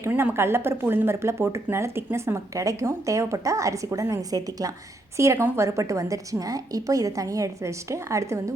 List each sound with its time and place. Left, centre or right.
0.1 s a woman's voice: right